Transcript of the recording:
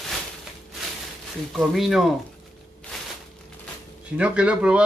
El comino, sino que lo he probado.